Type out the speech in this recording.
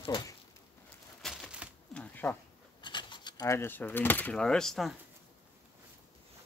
Așa. Haideți să venim și la ăsta.